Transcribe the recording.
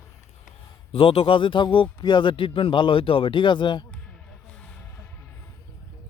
যত কাজই থাকুক পেঁয়াজের ট্রিটমেন্ট ভালো হইতে হবে, ঠিক আছে?